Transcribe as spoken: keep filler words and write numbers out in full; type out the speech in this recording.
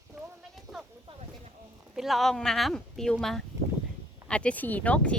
รู้มันไม่ได้ตกหรือเปล่ามันเป็นละออง เป็นละอองน้ำปลิวมา อาจจะฉี่นกฉี่